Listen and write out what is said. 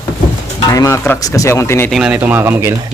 May mga cracks kasi akong tinitingnan nito mga kamukil.